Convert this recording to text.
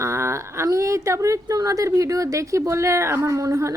আমি তারপরে একটু ওনাদের ভিডিও দেখি বলে আমার মনে হয় না।